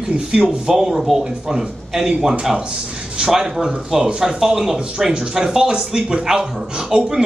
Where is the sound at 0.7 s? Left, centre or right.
Centre.